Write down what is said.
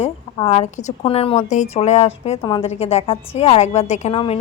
আর কিছুক্ষণের মধ্যেই চলে আসবে, তোমাদেরকে দেখাচ্ছি। আর একবার দেখে নাও মেনু।